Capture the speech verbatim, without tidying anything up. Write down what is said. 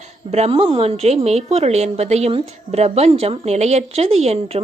பிரம்மம் ஒன்றே மெய்ப்பொருள் என்பதையும் பிரபஞ்சம் நிலையற்றது என்றும்.